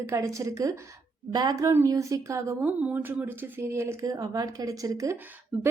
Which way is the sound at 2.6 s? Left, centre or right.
Right.